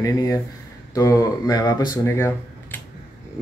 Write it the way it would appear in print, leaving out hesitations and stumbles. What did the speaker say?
नहीं है, तो मैं वापस सोने गया।